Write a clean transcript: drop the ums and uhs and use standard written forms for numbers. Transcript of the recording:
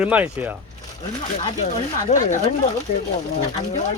얼마나 있어요? 얼마 아직 얼마 안 땄어. 얼마 없어요. 안 좋아.